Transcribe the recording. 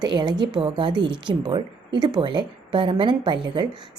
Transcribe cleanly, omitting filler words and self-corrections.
ഇളകി പോകാതെ ഇരിക്കുമ്പോൾ ഇതുപോലെ പെർമനൻറ്റ് പല്ലുകൾ.